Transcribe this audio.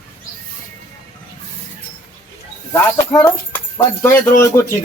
જા તો ખરો, બધો એ દ્રોહ ગોઠી.